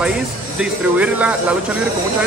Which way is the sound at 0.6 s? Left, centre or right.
Centre.